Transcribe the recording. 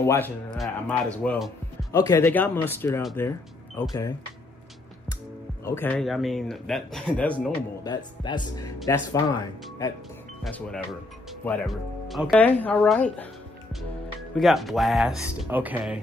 Watching that, I might as well. Okay, they got mustard out there. Okay. Okay, I mean, that's normal. That's fine. That's whatever. Whatever. Okay, all right. We got Blast. Okay.